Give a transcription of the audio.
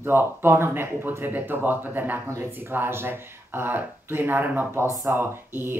do ponovne upotrebe tog otpada nakon reciklaže. Tu je naravno posao i